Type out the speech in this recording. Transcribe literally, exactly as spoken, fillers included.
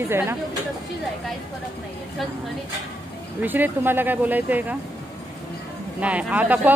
आहे ना? तशीच आहे, काहीच फरक नाहीये, झणझणीत. विश्रेत, तुम्हाला काय बोलायचं आहे का? नाही आता.